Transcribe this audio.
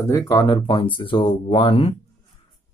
வந்து corner points. So 1.